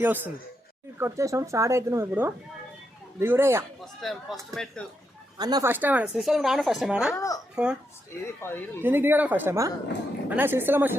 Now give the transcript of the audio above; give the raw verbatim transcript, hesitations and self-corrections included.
వస్తుంది. ఇక్కడికి వచ్చేసాం, స్టార్ట్ అవుతున్నాం ఇప్పుడు. దిగుడయ్యా. First time, first మెట్టు. అన్న ఫస్ట్ టైం అన్న శ్రీశైలం రాను ఫస్ట్ టైం అన్న? ఇది కిందికి దిగడం ఫస్ట్ టైమా అన్న? శ్రీశైలం వచ్చిన.